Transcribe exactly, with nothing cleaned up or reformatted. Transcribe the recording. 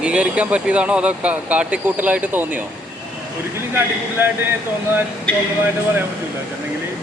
അംഗീകരിക്കാൻ പറ്റിയതാണോ അതോ കാ- കാട്ടിക്കൂട്ടലായിട്ട് തോന്നിയോ? ഒരിക്കലും കാട്ടിക്കൂട്ടലായിട്ട് തോന്നാൻ തോന്നുന്നതായിട്ട് പറയാൻ പറ്റില്ല. വെച്ചിട്ടുണ്ടെങ്കിൽ.